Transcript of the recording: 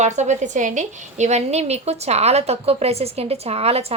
WhatsApp అయితే చేయండి. ఇవన్నీ మీకు చాలా తక్కువ ప్రైసెస్కి, అంటే చాలా.